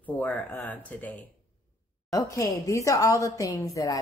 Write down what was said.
for today. Okay, these are all the things that I